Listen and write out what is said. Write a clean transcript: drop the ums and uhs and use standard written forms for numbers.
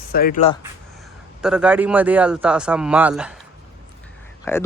साईडला. तर गाडीमध्ये आलता असा माल काय.